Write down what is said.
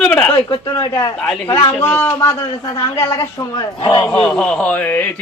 বেটা। কই করতো না এটা। তাহলে তাহলে আমগো মাদার চাচা, আমগো এলাকার সময়। হ হ হ হ।